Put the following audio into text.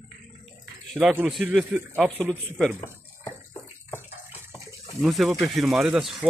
Și lacul lui Silviu este absolut superb. Nu se văd pe filmare, dar sunt